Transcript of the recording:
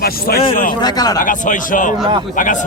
600 টাকা, 600 টাকা।